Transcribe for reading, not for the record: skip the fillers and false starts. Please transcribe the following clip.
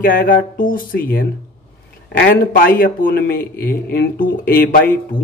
क्या आएगा 2cn n pi upon में a into a by 2।